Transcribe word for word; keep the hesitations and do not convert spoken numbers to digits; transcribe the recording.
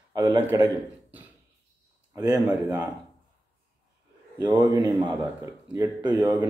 அதெல்லாம் கிடைக்கும். அதே மாதிரி தான் யோகினி மாதாக்கள், எட்டு யோகினி.